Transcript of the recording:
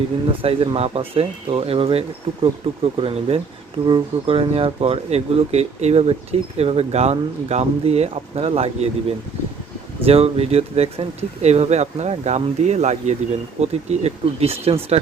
বিভিন্ন সাইজের মাপ আছে, তো এভাবে টুকরো টুকরো করে নেবেন। টুকরো টুকরো করে নেওয়ার পর এগুলোকে এইভাবে ঠিক এভাবে গাম দিয়ে আপনারা লাগিয়ে দিবেন। যেভাবে ভিডিওতে দেখছেন ঠিক এইভাবে আপনারা গাম দিয়ে লাগিয়ে দিবেন। প্রতিটি একটু ডিস্টেন্সটা।